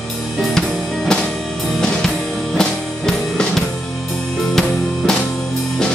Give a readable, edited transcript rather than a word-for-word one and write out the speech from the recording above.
(no speech)